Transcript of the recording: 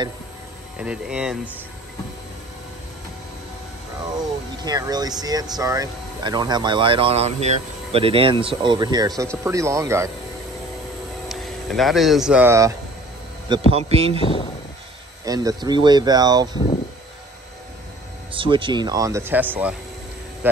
And it ends. Oh, you can't really see it, sorry. I don't have my light on here, but it ends over here. So it's a pretty long guy. And that is the pumping and the three-way valve switching on the Tesla.